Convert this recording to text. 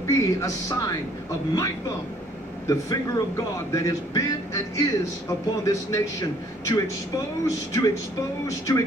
Be a sign of my thumb, the finger of God that has been and is upon this nation to expose, to expose, to